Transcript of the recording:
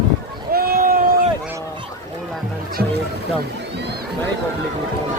ફૂલ આનંદ છે એકદમ. ઘણી પબ્લિક મિત્રો.